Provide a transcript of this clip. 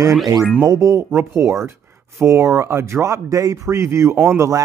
In a mobile report for a drop day preview on the